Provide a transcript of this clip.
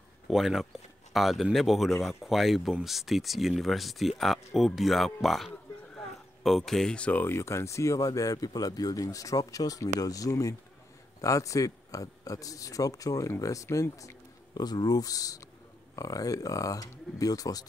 We're in the neighborhood of Akwa Ibom State University at Obio Akpa. Okay, so you can see over there people are building structures. Let me just zoom in. That's it. At structural investment. Those roofs, all right, built for